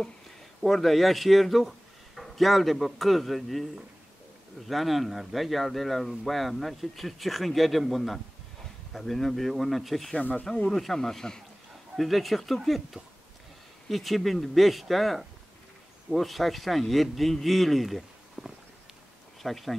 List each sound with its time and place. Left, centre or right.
0.7 s speech: centre
4.6 s speech: centre
10.1 s speech: left
10.7 s speech: centre
12.0 s speech: centre